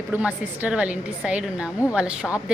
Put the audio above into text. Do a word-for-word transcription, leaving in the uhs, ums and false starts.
ఇప్పుడు మా సిస్టర్ వాళ్ళ ఇంటి సైడ్ ఉన్నాము, వాళ్ళ షాప్.